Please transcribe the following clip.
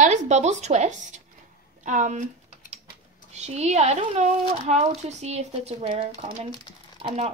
That is Bubbles Twist. I don't know how to see if that's a rare or common. I'm not